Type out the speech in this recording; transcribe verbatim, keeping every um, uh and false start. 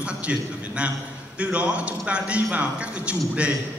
Phát triển ở Việt Nam. Từ đó chúng ta đi vào các cái chủ đề.